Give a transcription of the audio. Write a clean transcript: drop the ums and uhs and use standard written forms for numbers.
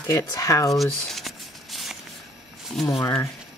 Pockets house more.